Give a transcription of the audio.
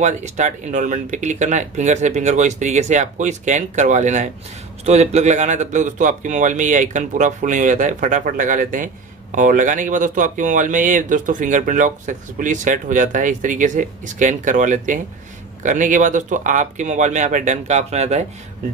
बाद start enrolment पे click करना है। फिंगर से फिंगर को इस तरीके से आपको स्कैन करवा लेना है। दोस्तों जब तक लगाना है तब तक दोस्तों आपके मोबाइल में ये आइकन पूरा फुल नहीं हो जाता है, फटाफट लगा लेते हैं। और लगाने के बाद दोस्तों आपके मोबाइल में ये दोस्तों fingerprint lock successfully set हो जाता है। इस तरीके से स्कैन करवा लेते हैं। करने के बाद दोस्तों आपके मोबाइल में यहाँ पे डन का ऑप्शन आता है।